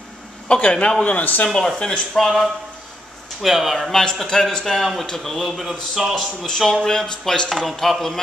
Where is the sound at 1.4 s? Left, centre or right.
Centre.